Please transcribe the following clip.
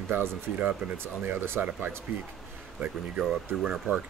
1,000 feet up, and it's on the other side of Pikes Peak. Like when you go up through Winter Park.